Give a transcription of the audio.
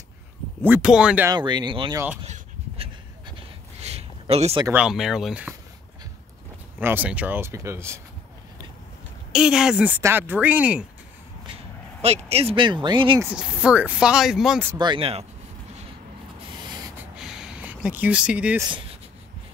We pouring down raining on y'all. Or at least like around Maryland. Around St. Charles, because it hasn't stopped raining. Like, it's been raining for 5 months right now. Like, you see this?